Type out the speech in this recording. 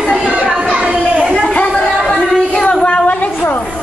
Si Vicky magwawalis oh.